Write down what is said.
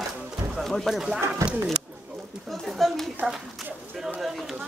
No, el padre flaco, ¿Dónde está mi hija? Pero un ratito.